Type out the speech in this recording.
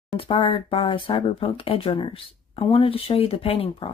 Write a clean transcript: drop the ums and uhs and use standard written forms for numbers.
Inspired by Cyberpunk Edgerunners. I wanted to show you the painting process.